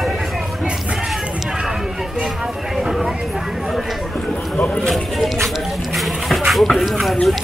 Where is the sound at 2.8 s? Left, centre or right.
Centre.